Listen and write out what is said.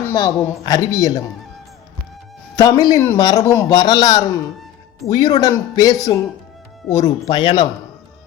ஆன்மாவும் அறிவியலும். தமிழின் மரபும் வரலாறும் உயிருடன் பேசும் ஒரு பயணம்.